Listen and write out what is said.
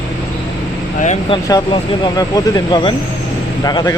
আর M খান 7 launch কিন্তু আপনারা প্রতিদিন পাবেন ঢাকা থেকে।